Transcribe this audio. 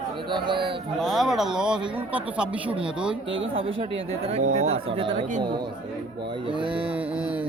না বেটা, লস। এগুলো কত? 2600 নিয়ে তুই। তো এগুলো 2600 টাকা, তারা কিনবো। এ।